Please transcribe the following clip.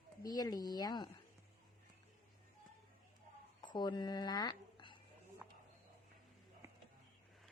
เบี้ยเลี้ยง คนละ